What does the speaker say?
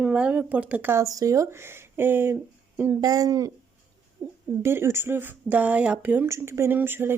Var ve portakal suyu. Ben bir üçlü daha yapıyorum. Çünkü benim şöyle.